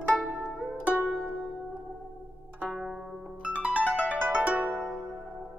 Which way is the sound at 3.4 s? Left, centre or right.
Centre.